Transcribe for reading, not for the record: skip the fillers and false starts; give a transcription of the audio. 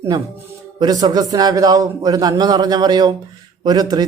ഒരു സ്വർഗസ്ഥനായ പിതാവും ഒരു നന്മ നിറഞ്ഞ മറിയവും ഒരു.